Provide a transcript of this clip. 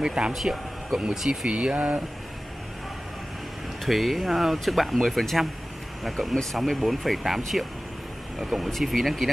8 triệu cộng với chi phí thuế trước bạ 10% là cộng với 64,8 triệu, cộng với chi phí đăng ký.